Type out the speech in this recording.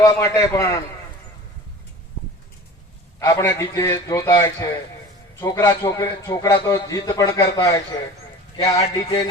માટે પણ આપણે ડીજે જોતા હોય છે. છોકરા છોકરી, છોકરા તો જીદ પણ કરતા હોય છે કે આ ડીજે.